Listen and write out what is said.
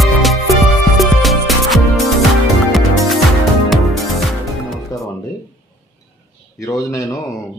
నమస్కారం అండి. ఈరోజు నేను